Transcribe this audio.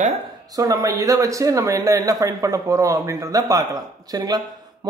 So நம்ம இதை வச்சு நம்ம என்ன ஃபைண்ட் பண்ண போகிறோம் அப்படின்றத பார்க்கலாம். சரிங்களா?